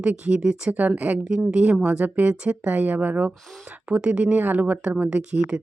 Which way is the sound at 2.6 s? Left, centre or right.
Right.